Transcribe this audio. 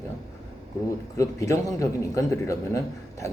그리고 그런 비정상적인 인간들이라면은.